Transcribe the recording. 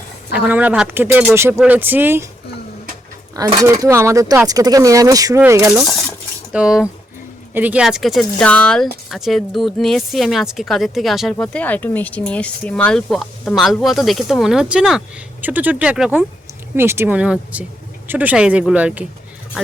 এখন আমরা ভাত খেতে বসে পড়েছি। আর যেহেতু আমাদের তো আজকে থেকে নিরামিষ শুরু হয়ে গেল, তো এদিকে আজকে আছে ডাল আছে, দুধ নিয়ে এসেছি আমি আজকে কাজের থেকে আসার পথে, আর একটু মিষ্টি নিয়ে এসেছি, মালপোয়া। তো মালপোয়া তো দেখে তো মনে হচ্ছে না, ছোট ছোট্ট একরকম মিষ্টি মনে হচ্ছে, ছোট সাইজ এগুলো আর কি। আর